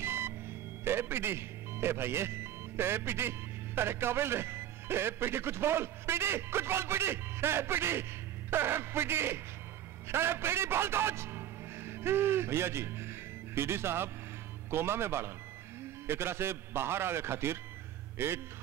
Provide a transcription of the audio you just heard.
ए PD, ए भाई, ए PD, अरे काबिल रे, ए पीडी कुछ बोल, पीडी कुछ बोल, पीडी, ए पीडी, ए पीडी, ए पीडी बोल कुछ। भैया जी, पीडी साहब कोमा में बाड़न, एकरा से बाहर आवे खातिर एक।